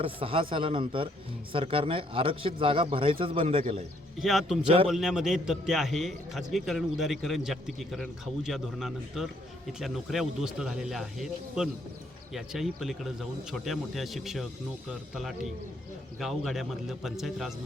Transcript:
6 सालानंतर सरकारने आरक्षित जागा भरायचंच बंद केलंय. ह्या तुमच्या बोलण्यामध्ये तथ्य आहे. खाजगीकरण, उदारीकरण, जागतिकीकरण, खाऊच्या धोरणानंतर इथल्या नोकऱ्या उद्ध्वस्त झालेल्या आहेत. पण याच्याही पलीकडे जाऊन छोट्या मोठ्या शिक्षक, नोकर, तलाठी, गावगाड्यामधलं पंचायत राज.